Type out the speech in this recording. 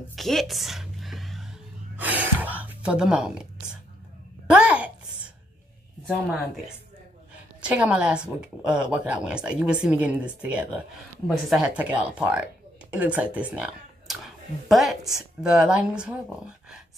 Get for the moment. But don't mind this. Check out my last Work It Out Wednesday. You will see me getting this together. But since I had to take it all apart, it looks like this now. But the lighting was horrible.